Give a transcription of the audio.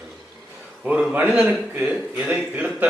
ஒரு மனிதனுக்கு எதை திருத்த